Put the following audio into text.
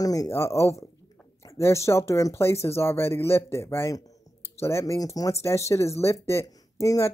Over their shelter in place is already lifted, right? So that means once that shit is lifted, you ain't got